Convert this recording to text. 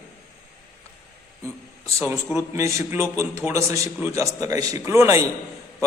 संस्कृत मी शिकलो, पण थोडंसं शिकलो, जास्त काही शिकलो नाही.